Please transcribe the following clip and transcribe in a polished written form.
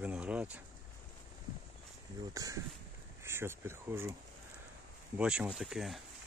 Виноград. І от зараз підходжу, бачимо таке.